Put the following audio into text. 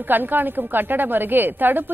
கண்காணிக்கும் கட்டடம் அருகே தடுப்பு